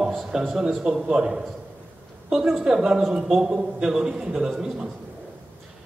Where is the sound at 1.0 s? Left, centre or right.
Centre.